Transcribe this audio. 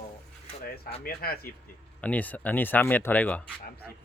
เท่าไหร่3เมตร50ดิ อันนี้3เมตรเท่าไหร่ก่อน 30